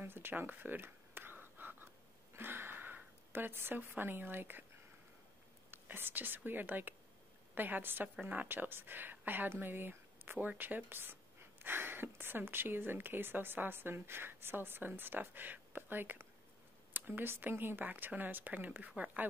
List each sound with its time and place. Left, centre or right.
0.0 s whispering: right
2.3 s speech: right
5.7 s speech: right